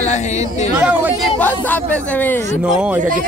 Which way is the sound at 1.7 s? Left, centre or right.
Centre.